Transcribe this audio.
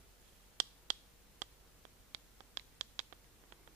(no speech)